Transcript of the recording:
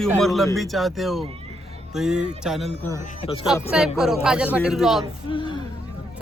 उम्र लंबी चाहते हो तो ये चैनल को सबस्क्राईब करो, काजल पाटील ब्लॉग.